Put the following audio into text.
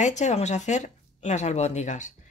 Hecha y vamos a hacer las albóndigas.